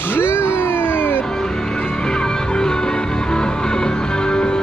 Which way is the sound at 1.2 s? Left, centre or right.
Centre.